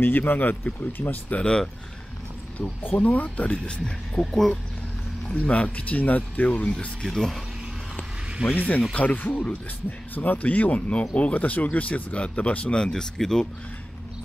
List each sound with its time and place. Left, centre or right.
0.0 s speech: left
1.4 s speech: centre
2.6 s speech: left
3.5 s speech: centre
5.3 s speech: left
7.0 s speech: centre
8.5 s speech: left; by 13.5 s centre